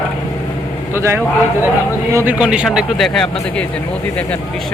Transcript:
তো যাই হোক, এই যে দেখেন, আমরা নদীর কন্ডিশনটা একটু দেখাই আপনাদেরকে। এই যে নদী দেখেন, বিশ্বের।